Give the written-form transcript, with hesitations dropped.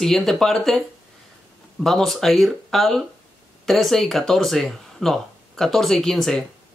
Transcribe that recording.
Siguiente parte, vamos a ir al 13 y 14, no, 14 y 15.